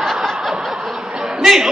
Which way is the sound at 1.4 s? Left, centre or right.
Centre.